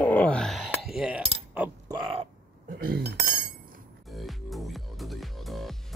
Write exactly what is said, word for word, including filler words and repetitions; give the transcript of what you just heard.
Oh, yeah. Опа.